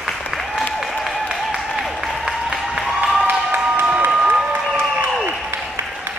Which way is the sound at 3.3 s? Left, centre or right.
Right.